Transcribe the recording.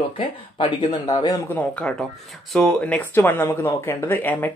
ഒക്കെ പഠിക്കുന്നുണ്ടാവേ. നമുക്ക് നോക്കാം കേട്ടോ. So next one നമുക്ക് നോക്കേണ്ടത്.